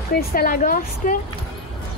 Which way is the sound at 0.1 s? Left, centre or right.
Left.